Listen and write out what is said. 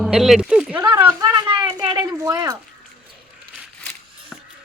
എല്ലാം എടുത്തു. എടാ, റബ്ബറല്ല എന്റെ ഇടയിലും പോയോ?